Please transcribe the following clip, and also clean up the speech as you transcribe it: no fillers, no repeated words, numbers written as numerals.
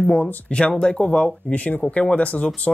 bônus. Já no Daycoval, investindo em qualquer uma dessas opções,